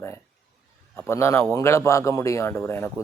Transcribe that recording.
அப்போ தான் நான் உங்களை பார்க்க முடியும் ஆண்டவரே. எனக்கு.